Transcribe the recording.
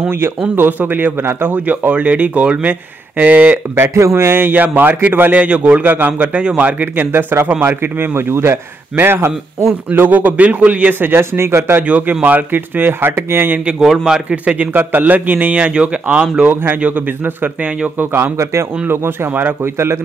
हूँ ये उन दोस्तों के लिए बनाता हूँ जो ऑलरेडी गोल्ड में बैठे हुए हैं या मार्केट वाले हैं जो गोल्ड का काम करते हैं, जो मार्केट के अंदर सराफा मार्केट में मौजूद है। मैं हम उन लोगों को बिल्कुल ये सजेस्ट नहीं करता जो कि मार्केट से हट गए हैं, यानी कि गोल्ड मार्केट से जिनका तल्लक ही नहीं है, जो कि आम लोग हैं, जो कि बिजनेस करते हैं, जो कि काम करते हैं, उन लोगों से हमारा कोई तल्लक।